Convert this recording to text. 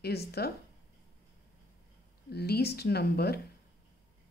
Is the least number.